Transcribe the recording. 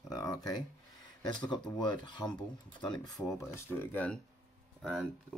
Okay, let's look up the word humble. We've done it before, but let's do it again. And